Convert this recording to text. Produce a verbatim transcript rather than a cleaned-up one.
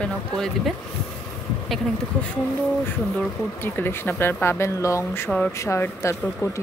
Knock করে দিবেন। এখানে কিন্তু খুব সুন্দর সুন্দর কুর্তি কালেকশন আপনারা পাবেন, long short shirt, তারপর কোটি।